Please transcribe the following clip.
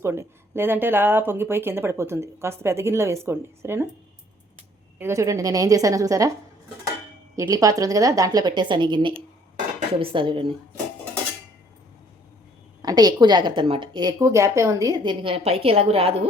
లేదంటే ఇలా పొంగిపోయి కింద పడిపోతుంది. కాస్త పెద్ద గిన్నెలో వేసుకోండి, సరేనా? ఇదిగో చూడండి, నేను ఏం చేశానో చూసారా? ఇడ్లీ పాత్ర ఉంది కదా, దాంట్లో పెట్టేశాను ఈ గిన్నె. చూపిస్తా చూడండి. అంటే ఎక్కువ జాగ్రత్త అనమాట. ఇది ఎక్కువ గ్యాపే ఉంది, దీనికి పైకి ఎలాగూ రాదు.